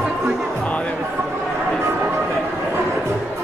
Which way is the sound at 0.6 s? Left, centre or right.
Left.